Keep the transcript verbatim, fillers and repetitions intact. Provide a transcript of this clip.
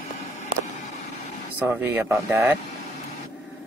Sorry about that.